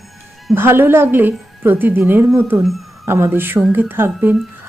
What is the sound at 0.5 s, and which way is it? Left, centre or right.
A woman's voice, right.